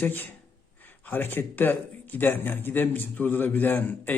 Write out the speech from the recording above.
Harekette giden, yani giden bizi durdurabilen.